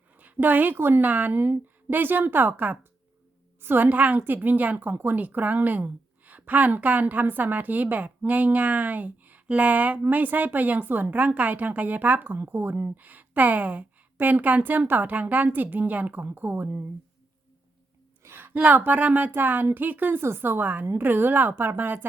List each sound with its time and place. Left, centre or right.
0.2 s a woman's voice: right
18.2 s a woman's voice: right